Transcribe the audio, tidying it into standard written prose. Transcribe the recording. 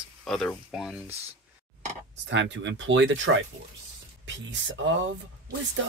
Other ones. It's time to employ the Triforce. Piece of wisdom.